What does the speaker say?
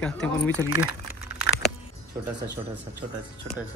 आते हैं अपन भी चल के। छोटा सा छोटा सा छोटा सा छोटा सा।